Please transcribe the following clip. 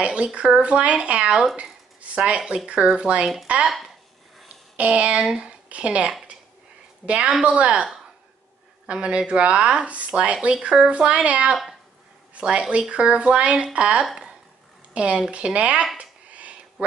Slightly curved line out, slightly curved line up, and connect. Down below, I'm going to draw slightly curved line out, slightly curved line up, and connect.